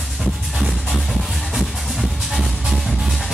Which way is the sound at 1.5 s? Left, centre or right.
Centre.